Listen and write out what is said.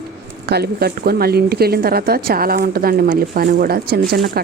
కలిపి కట్టుకొని మళ్ళీ ఇంటికి వెళ్ళిన తర్వాత చాలా ఉంటుందండి మళ్ళీ పని కూడా. చిన్న చిన్న.